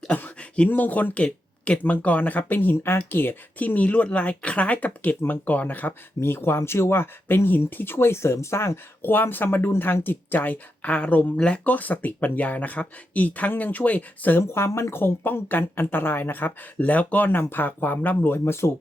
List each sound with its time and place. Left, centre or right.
0.3 s a sound: centre
0.7 s speech: left
14.3 s speech: left